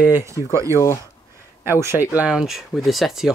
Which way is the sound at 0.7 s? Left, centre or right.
Left.